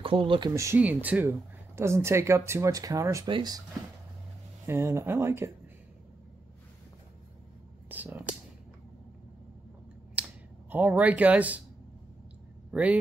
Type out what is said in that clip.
Cool looking machine too. Doesn't take up too much counter space, and I like it. So, all right, guys, ready.